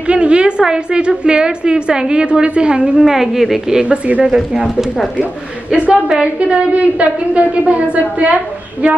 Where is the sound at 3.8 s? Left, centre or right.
Right.